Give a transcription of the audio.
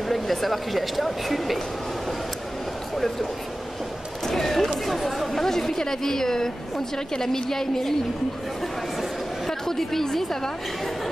Vlog, il va savoir que j'ai acheté un pull, mais trop l'œuf de mon pull. Ah non, j'ai cru qu'elle avait... On dirait qu'elle a Mélia et Meryl du coup. Pas trop dépaysée, ça va?